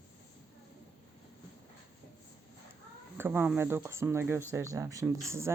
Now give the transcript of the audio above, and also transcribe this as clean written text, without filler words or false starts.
Kıvam ve dokusunu da göstereceğim şimdi size.